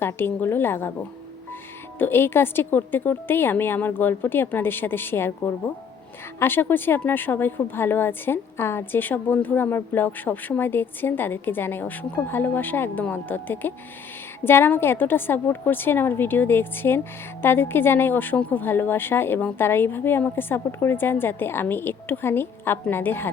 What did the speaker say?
কাটিংগুলো লাগাবো। তো এই কাজটি করতে করতেই আমি আমার গল্পটি আপনাদের সাথে শেয়ার করব। আশা করছি আপনারা সবাই খুব ভালো আছেন। আর যেসব বন্ধুরা আমার ব্লগ সবসময় দেখছেন তাদেরকে জানাই অসংখ্য ভালোবাসা একদম অন্তর থেকে। যারা আমাকে এতটা সাপোর্ট করছেন, আমার ভিডিও দেখছেন, তাদেরকে জানাই অসংখ্য ভালোবাসা এবং তারা এইভাবেই আমাকে সাপোর্ট করে যান যাতে আমি একটুখানি আপনাদের হাতে।